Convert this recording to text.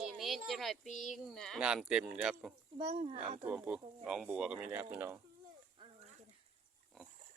เมนจะหน่อยปิงนะ น้ำเต็มเลยครับ เบิ้งหา น้ำท่วมผู้หนองบัวก็มีนะครับพี่น้อง